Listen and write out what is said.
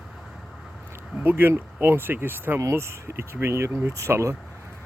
Bugün 18 Temmuz 2023 Salı.